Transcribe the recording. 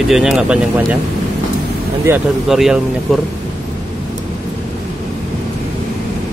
Videonya nggak panjang-panjang. Nanti ada tutorial menyekur.